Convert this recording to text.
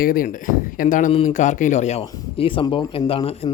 പ്രത്യേകതയുണ്ട്. എന്താണെന്ന് നിങ്ങൾക്ക് ആർക്കെങ്കിലും അറിയാമോ? ഈ സംഭവം എന്താണ് എന്ന്?